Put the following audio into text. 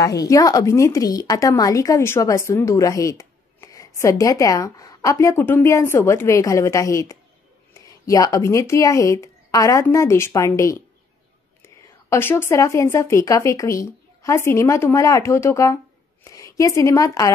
आहे. या अभिनेत्री आता मालिका विश्वापासून दूर आहेत. सध्या त्या आपल्या कुटुंबियांसोबत वेळ घालवत आहेत. या अभिनेत्री आहेत आराधना देशपांडे. अशोक सराफ यांचा फेकाफेकी हा सिनेमा तुम्हाला आठवतो का? या सिनेमात.